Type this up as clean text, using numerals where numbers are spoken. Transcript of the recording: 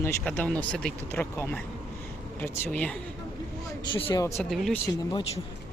Жіночка давно сидить тут роками, працює. Щось я оце дивлюсь і не бачу.